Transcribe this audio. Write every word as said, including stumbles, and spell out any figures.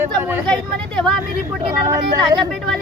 आमचा मुलगा येईल म्हणे, तेव्हा आम्ही रिपोर्ट घेणार म्हणे. राजापेठवाले.